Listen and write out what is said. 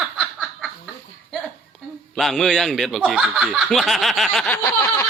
ล้างมือยังเด็ดบักพริกเมื่อกี้